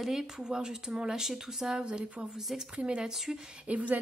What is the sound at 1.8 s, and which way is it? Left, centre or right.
Speech, centre.